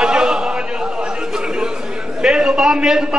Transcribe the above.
توجہ، توجہ، توجہ، توجہ۔ بے زبان میزبان۔